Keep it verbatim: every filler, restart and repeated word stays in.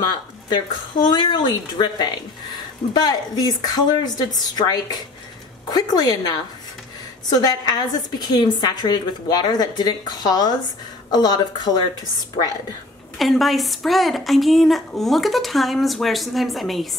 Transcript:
Up. They're clearly dripping, but these colors did strike quickly enough so that as this became saturated with water, that didn't cause a lot of color to spread. And by spread, I mean, look at the times where sometimes I may